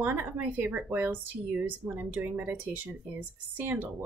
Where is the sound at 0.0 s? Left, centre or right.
Right.